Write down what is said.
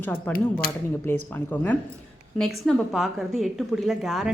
Shot பண்ணி உங்கள் order நீங்கள் ப்ளேஸ் பண்ணிக்கோங்க. நெக்ஸ்ட் நம்ம பார்க்குறது 8 புடியில் கேரண்டி.